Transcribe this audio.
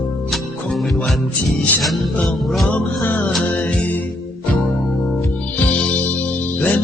คงเป็นวันที่ฉันต้องร้องไห้ และ